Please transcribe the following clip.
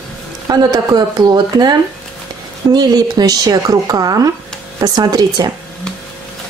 Оно такое плотное, не липнущее к рукам. Посмотрите.